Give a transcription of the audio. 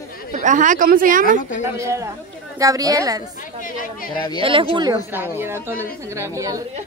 Ajá, ¿cómo se llama? Ah, no, Gabriela. Gabriela. Gabriela. Él es Julio. Gabriela, todos le dicen Gabriela.